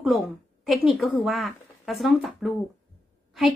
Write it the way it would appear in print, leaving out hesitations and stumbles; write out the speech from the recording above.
ลง เทคนิคก็คือว่าเราจะต้องจับลูก ให้